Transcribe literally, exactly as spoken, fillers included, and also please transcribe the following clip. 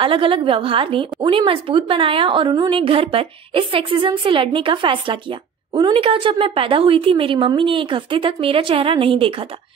अलग अलग व्यवहार ने उन्हें मजबूत बनाया और उन्होंने घर पर इस सेक्सिज्म से लड़ने का फैसला किया। उन्होंने कहा, जब मैं पैदा हुई थी मेरी मम्मी ने एक हफ्ते तक मेरा चेहरा नहीं देखा था।